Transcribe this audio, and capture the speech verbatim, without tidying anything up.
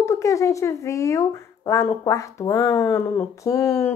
Que a gente viu lá no quarto ano, no quinto.